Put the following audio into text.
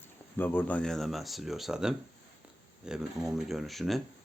Və buradan yenə mən sizə göstərdim evin ümumi görünüşünü.